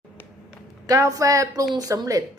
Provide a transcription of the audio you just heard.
กาแฟปรุงสำเร็จ